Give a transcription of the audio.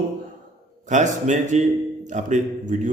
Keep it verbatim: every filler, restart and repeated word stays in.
ખાસ મેં જે આપણે વિડીયો.